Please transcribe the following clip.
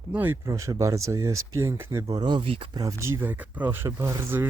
No i proszę bardzo, jest piękny borowik, prawdziwek, proszę bardzo.